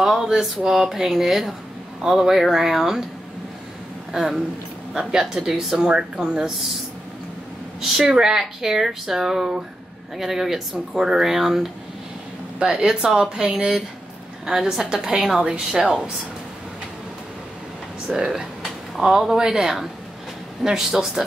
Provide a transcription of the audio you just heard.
All this wall painted all the way around. I've got to do some work on this shoe rack here, so I gotta go get some quarter round, but it's all painted. I just have to paint all these shelves. So all the way down, and there's still stuff.